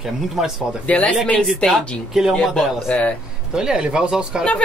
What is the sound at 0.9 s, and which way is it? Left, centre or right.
Speech, left.